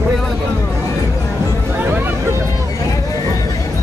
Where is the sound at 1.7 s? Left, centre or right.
Right.